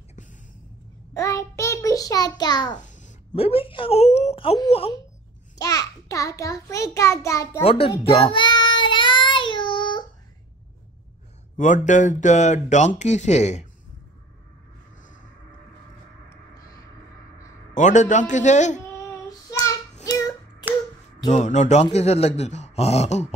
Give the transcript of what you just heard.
Like baby shark. Baby, oh, oh, oh. Yeah, Where are you? What does the donkey say? What does donkey say? No, donkey said like this.